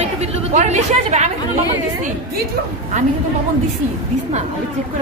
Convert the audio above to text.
একটু বিট লবণ পরে বেশি হয়ে যাবে। আমি কিন্তু লবণ দিছি, আমি কিন্তু লবণ দিছি, দিস না, আমি চেক করে।